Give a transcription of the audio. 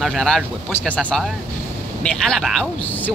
En général, je vois pas ce que ça sert. Mais à la base, si